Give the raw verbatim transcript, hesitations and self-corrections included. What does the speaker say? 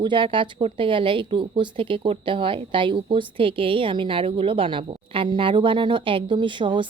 পূজার কাজ করতে গেলে একটু উপোস থেকে করতে হয়, তাই উপোস থেকেই আমি নাড়ুগুলো বানাবো। আর নাড়ু বানানো একদমই সহজ।